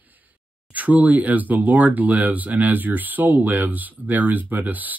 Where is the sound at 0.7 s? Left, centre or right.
Right.